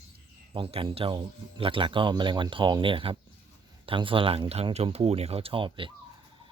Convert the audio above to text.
ป้องกันเจ้าหลักๆ ก็แมลงวันทองเนี่ยครับ ทั้งฝรั่งทั้งชมพู่เนี่ยเขาชอบเลย